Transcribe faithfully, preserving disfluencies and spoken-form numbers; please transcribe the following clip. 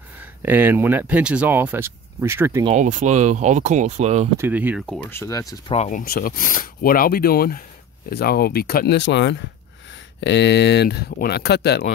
And when that pinches off, that's restricting all the flow, all the coolant flow to the heater core. So that's his problem. So what I'll be doing is I'll be cutting this line, and when I cut that line,